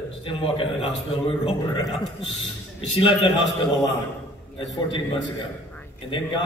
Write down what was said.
She didn't walk out of that hospital. We rolled her out. But she left that hospital alive. That's 14 months ago. And then God.